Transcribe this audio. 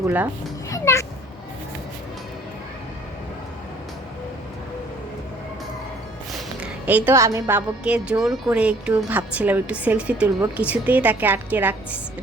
গুলা। এই তো আমি বাবুকে জোর করে একটু ভাবছিলাম একটু সেলফি তুলবো, কিছুতেই তাকে আটকে।